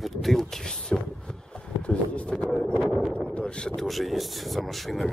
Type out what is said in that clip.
Бутылки, все. То есть здесь такая, и там дальше тоже есть за машинами.